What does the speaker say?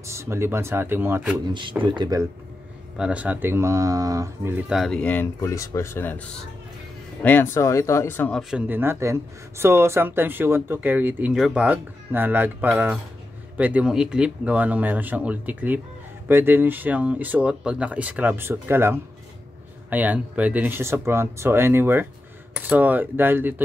Maliban sa ating mga 2-inch duty belt para sa ating mga military and police personnels. Ayan, so ito isang option din natin. So sometimes you want to carry it in your bag na lagi para pwede mong i-clip, gawa nung meron siyang ulti clip. Pwede rin siyang isuot pag naka-scrub suit ka lang. Ayan, pwede rin siya sa front. So anywhere. So dahil dito